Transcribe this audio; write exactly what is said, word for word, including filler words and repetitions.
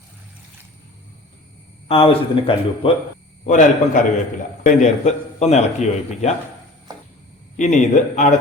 ആവശ്യത്തിന് കല്ലുപ്പ്, ഒരല്പം കറിവേപ്പില ഇത്രയും ചേർത്ത് ഒന്ന് ഇളക്കി യോജിപ്പിക്കാം. ഇനി ഇത് അട.